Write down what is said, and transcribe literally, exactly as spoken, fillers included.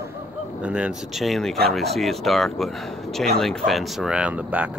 And then it's a chain, you can't really see, it's dark, but chain link fence around the back.